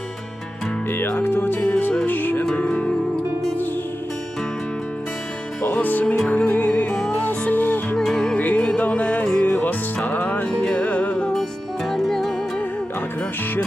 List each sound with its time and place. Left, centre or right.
0.9 s music: left
2.6 s music: left
5.7 s music: left
7.9 s music: centre
8.4 s music: left
9.2 s music: centre
9.6 s music: left
11.9 s music: centre